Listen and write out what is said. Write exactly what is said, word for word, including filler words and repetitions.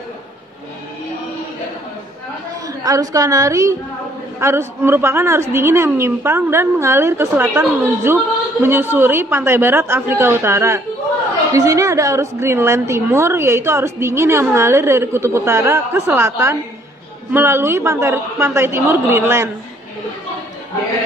Arus Kanari arus merupakan arus dingin yang menyimpang dan mengalir ke selatan menuju menyusuri pantai barat Afrika Utara. Di sini ada arus Greenland Timur, yaitu arus dingin yang mengalir dari Kutub Utara ke selatan melalui pantai, pantai timur Greenland.